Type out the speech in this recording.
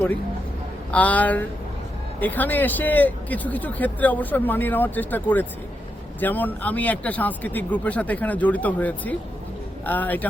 করি। আর এখানে এসে কিছু কিছু ক্ষেত্রে অবশ্য মানিয়ে নেওয়ার চেষ্টা করেছি। যেমন আমি একটা সাংস্কৃতিক গ্রুপের সাথে এখানে জড়িত হয়েছি। এটা।